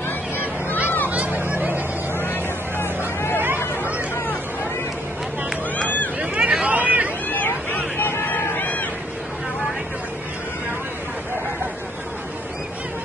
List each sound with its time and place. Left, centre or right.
1.1 s hubbub: right
1.4 s vehicle: right
2.1 s vehicle: left
3.5 s chatter: left
6.1 s a sound: right
6.6 s vehicle: right
7.2 s hubbub: left
8.5 s a sound: left